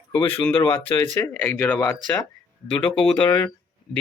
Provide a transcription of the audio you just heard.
খুবই সুন্দর বাচ্চা হয়েছে, এক জোড়া বাচ্চা, দুটো কবুতরের।